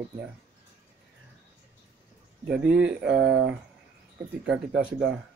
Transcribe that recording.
Jadi ketika kita sudah